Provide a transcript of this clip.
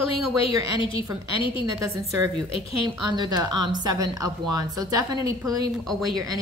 Pulling away your energy from anything that doesn't serve you. It came under the Seven of Wands. So definitely pulling away your energy.